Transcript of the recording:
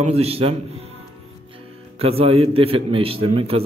İşlem kazayı def etme işlemi.